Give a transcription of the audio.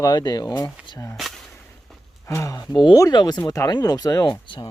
가야 돼요. 자, 뭐 5월이라고 해서 뭐 다른 건 없어요. 자,